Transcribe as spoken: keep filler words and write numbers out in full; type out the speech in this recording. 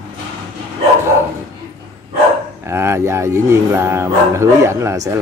À, và dĩ nhiên là mình hứa với ảnh là sẽ.